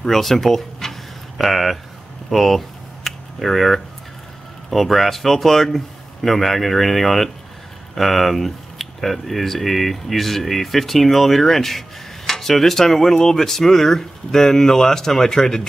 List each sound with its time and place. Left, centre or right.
0.0 s speech: centre
2.2 s a sound: centre
4.6 s speech: centre